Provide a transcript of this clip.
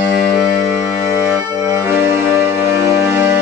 (no speech)